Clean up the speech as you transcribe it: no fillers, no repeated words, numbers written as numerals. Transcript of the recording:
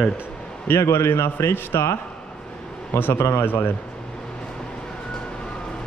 Certo. E agora ali na frente tá... Mostra pra nós, Valéria.